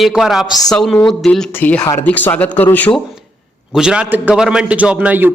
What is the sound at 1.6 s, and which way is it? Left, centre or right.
Speech, left.